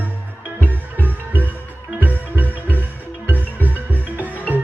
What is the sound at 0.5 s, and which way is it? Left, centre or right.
Music, left.